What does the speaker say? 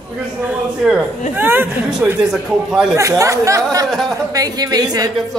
Because no one's here. Usually there's a co-pilot. Yeah. Make him eat it.